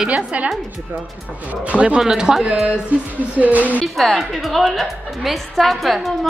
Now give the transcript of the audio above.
Eh bien, celle-là? Pour répondre aux 3. 6 plus 1. C'est drôle. Mais stop.